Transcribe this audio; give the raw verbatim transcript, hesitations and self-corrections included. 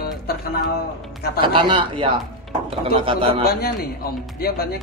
Terkenal Katana. Katana, ya. Terkenal Katana. Untuk, Untuk bannya nih, Om. Dia bannya.